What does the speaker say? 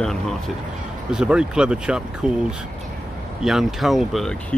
Downhearted. There's a very clever chap called Jan Kallberg. He